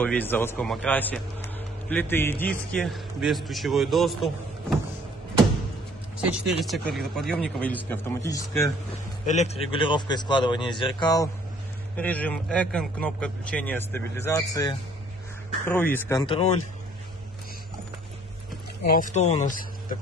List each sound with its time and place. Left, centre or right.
0.0 s a man's voice: centre
6.6 s a man's voice: centre
9.2 s a man's voice: centre
18.9 s speech: left